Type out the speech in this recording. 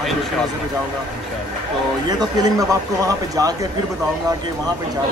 रोज़े पे जाऊँगा। तो ये तो फीलिंग मैं आपको वहाँ पे जाके फिर बताऊँगा कि वहाँ पे जाने।